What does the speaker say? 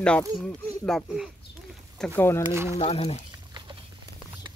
ដបតកូននៅនឹងដកនេះ។